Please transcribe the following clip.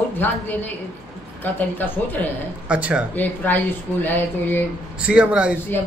ध्यान देने का तरीका सोच रहे हैं। अच्छा। ये प्राइज स्कूल है तो ये CM rise.